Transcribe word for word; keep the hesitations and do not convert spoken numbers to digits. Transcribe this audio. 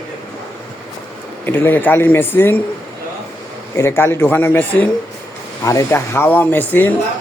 এটা হলো কালির মেশিন, এটা কালি ঢোকানো মেশিন, আর এটা হাওয়া মেশিন।